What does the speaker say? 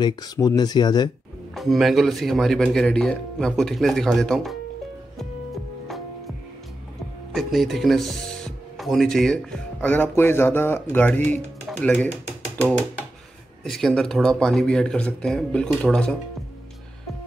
एक स्मूथनेस ही आ जाए। मैंगो लस्सी हमारी बन के रेडी है। मैं आपको थिकनेस दिखा देता हूँ, इतनी थिकनेस होनी चाहिए। अगर आपको ये ज़्यादा गाढ़ी लगे तो इसके अंदर थोड़ा पानी भी ऐड कर सकते हैं, बिल्कुल थोड़ा सा।